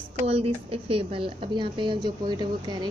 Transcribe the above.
Call this a fable. अब यहाँ पे जो पोइट है वो कह रहे हैं।